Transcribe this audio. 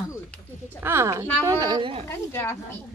Ah, Nama kaligrafi.